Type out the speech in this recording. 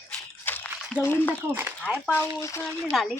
जवळून दाखव. काय पाऊस झाली.